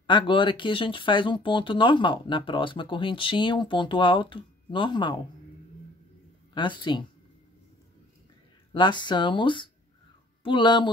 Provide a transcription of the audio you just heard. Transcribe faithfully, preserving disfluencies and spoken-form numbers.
Agora, aqui a gente faz um ponto normal. Na próxima correntinha, um ponto alto normal. Assim. Laçamos, pulamos.